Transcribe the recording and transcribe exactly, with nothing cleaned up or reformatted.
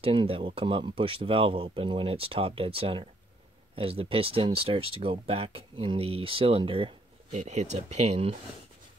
That will come up and push the valve open when it's top dead center. As the piston starts to go back in the cylinder, it hits a pin.